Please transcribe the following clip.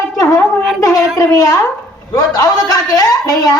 ಹೋಗುವೆಂದು ಹೇಳ್ತಿರುವೆಯಾ? ಹೌದು ಕಾಂತೆ. ಅಯ್ಯ.